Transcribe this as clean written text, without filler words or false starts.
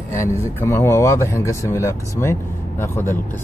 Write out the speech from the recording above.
يعني كما هو واضح ينقسم إلى قسمين. نأخذ القسم.